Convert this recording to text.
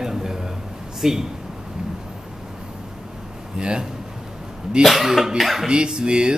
On the sea. Yeah. This will.